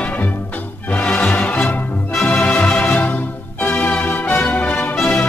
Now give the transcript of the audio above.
(no speech)